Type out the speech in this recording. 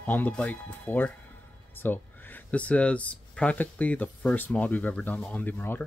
On the bike before, so this is practically the first mod we've ever done on the Marauder.